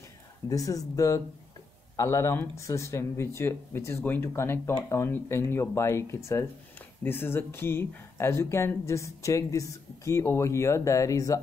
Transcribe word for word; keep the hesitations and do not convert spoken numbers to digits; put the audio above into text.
This is the alarm system which which is going to connect on, on in your bike itself. This is a key. As you can just check this key over here, there is a